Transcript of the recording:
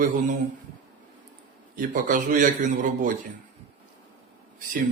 Двигуну і покажу, як він в роботі. Всім.